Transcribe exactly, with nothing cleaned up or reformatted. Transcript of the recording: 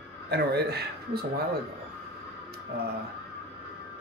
I know it, it was a while ago. Uh,